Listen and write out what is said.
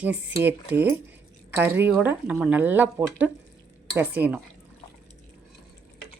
சேர்த்து கறியோடு நம்ம நல்லா போட்டு பிசையணும்.